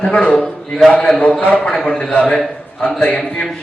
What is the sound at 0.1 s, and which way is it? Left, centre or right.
Speech, left.